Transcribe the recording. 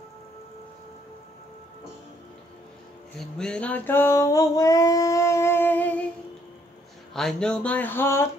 And when I go away, I know my heart.